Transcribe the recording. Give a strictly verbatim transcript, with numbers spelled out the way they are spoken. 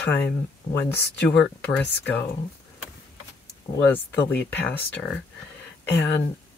Time when Stuart Briscoe was the lead pastor, and